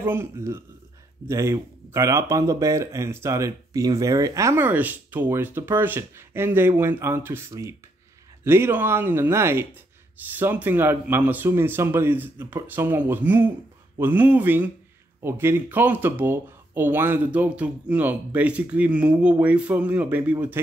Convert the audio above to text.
Bedroom, they got up on the bed and started being very amorous towards the person, and they went on to sleep. Later on in the night, something I'm assuming someone was moving or getting comfortable, or wanted the dog to, basically move away from, maybe would take.